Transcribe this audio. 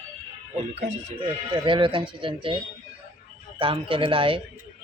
Railway कन्सेशनचे काम केलेलं आहे.